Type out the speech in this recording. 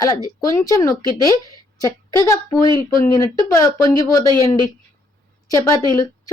అలా కొంచెం నొక్కితే చక్కగా పూరీలు పొంగినట్టు పొంగిపోతాయండి చపాతీలు.